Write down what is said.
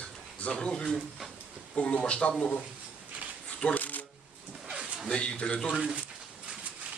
Загрозою повномасштабного вторгнення на її територію.